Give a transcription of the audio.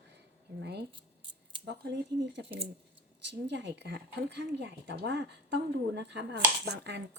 เห็นไหม บรอกโคลีที่นี่จะเป็นชิ้นใหญ่ค่ะค่อนข้างใหญ่แต่ว่าต้องดูนะคะบางอัน